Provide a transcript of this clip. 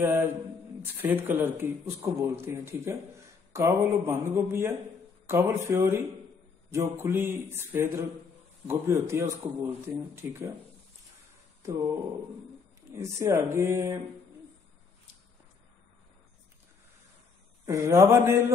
है सफेद कलर की, उसको बोलते हैं, ठीक है। कावलो बंद गोभी है, कावल फ्योरी जो खुली सफेद गोभी होती है उसको बोलते हैं, ठीक है। तो इससे आगे रावानेलो।